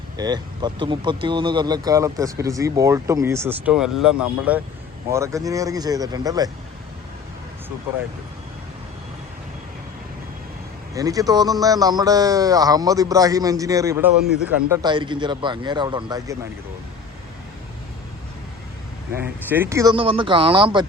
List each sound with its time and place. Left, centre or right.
0.2 s speech: centre
10.9 s speech: centre
19.1 s speech: centre